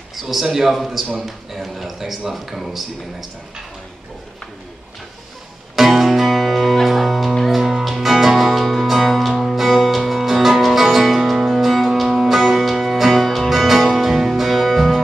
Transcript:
So we'll send you off with this one, and thanks a lot for coming. We'll see you again next time.